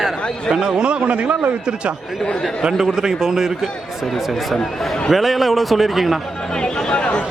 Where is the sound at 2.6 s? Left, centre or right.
Centre.